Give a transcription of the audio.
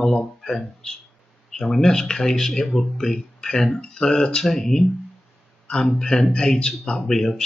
Analog pins. So in this case it would be pin 13 and pin 8 that we have